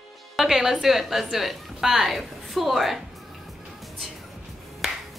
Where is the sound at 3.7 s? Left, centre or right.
Centre.